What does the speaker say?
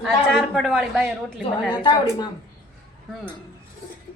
આ ચાર પડવાળી બાએ રોટલી બનાવી છે. તાવડીમાં.